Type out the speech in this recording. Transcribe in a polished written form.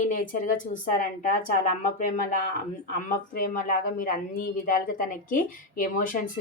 నేచర్గా చూస్తారంట. చాలా అమ్మ ప్రేమలాగా మీరు అన్ని విధాలుగా తనకి ఎమోషన్స్.